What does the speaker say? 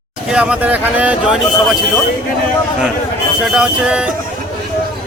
আজকে আমাদের এখানে জয়নিং সভা ছিল। সেটা হচ্ছে।